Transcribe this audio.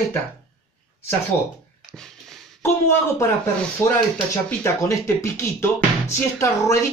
Está, zafó. ¿Cómo hago para perforar esta chapita con este piquito si esta ruedita?